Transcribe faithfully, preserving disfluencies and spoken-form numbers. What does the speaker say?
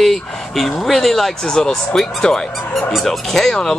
He really likes his little squeak toy. He's okay on a